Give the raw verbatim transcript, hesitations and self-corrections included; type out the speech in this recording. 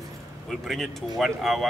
We'll bring it to one hour.